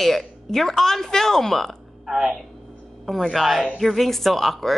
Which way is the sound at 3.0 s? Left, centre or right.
Centre.